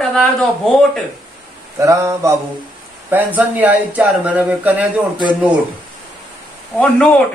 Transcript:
अबार दो वोट। करा बाबू, पेंशन नहीं आई 4 महीने में, कने जोड़ तो नोट। ओ नोट।